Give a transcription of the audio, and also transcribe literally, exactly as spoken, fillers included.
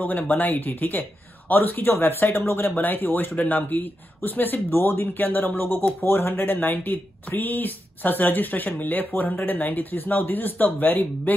लोगों ने बनाई थी, ठीक है, और उसकी जो वेबसाइट हम लोगों ने बनाई थी ओ स्टूडेंट नाम की, उसमें सिर्फ दो दिन के अंदर हम लोगों को चार सौ तिरानवे रजिस्ट्रेशन मिले, four ninety three. Now this is the very big.